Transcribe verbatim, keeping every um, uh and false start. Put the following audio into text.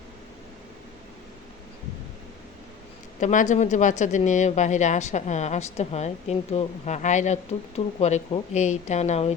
তো মাঝে মধ্যে বাচ্চাদের নিয়ে বাইরে আসা আসতে হয়, কিন্তু আয়রা তুর তুর করে খুব, এইটা না ওই।